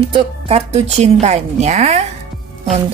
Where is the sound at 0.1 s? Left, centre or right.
Centre.